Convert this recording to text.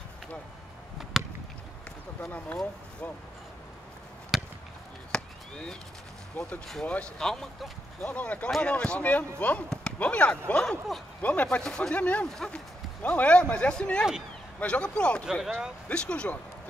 Vai. Tenta tá na mão, vamos. Isso. Vem. Volta de costas. Calma, calma. Não, não, não é calma não, é isso mesmo. Vamos. Vamos, Iago, vamos. Vamos, é pra te fuder mesmo. Não, é, mas é assim mesmo. Mas joga pro alto, gente. joga, Joga. Deixa que eu jogo.